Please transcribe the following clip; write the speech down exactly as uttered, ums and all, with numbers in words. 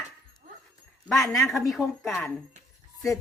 บ้านนางเขามีโครงการ